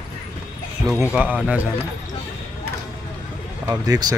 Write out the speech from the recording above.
लोगों का आना जाना आप देख सकते।